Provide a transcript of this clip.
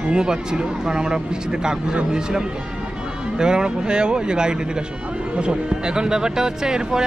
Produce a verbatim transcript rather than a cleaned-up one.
ঘুমও পাচ্ছিল, কারণ আমরা বৃষ্টিতে কাক ভিজে ভিজেছিলাম তো। এবার আমরা কোথায় যাবো? এই যে গাড়িটা দিকে আসো, বসো। এখন ব্যাপারটা হচ্ছে এরপরে।